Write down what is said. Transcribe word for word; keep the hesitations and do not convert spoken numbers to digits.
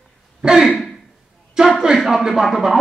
फेरि चर्को हिसाबले बाटोमा।